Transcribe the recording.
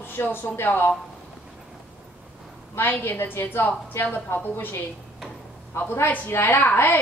就松掉了。慢一点的节奏，这样的跑步不行，跑不太起来啦，哎。